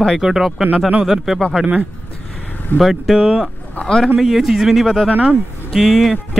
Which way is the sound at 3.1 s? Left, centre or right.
Centre.